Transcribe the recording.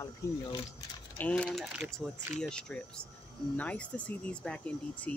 Jalapenos and the tortilla strips. Nice to see these back in DT.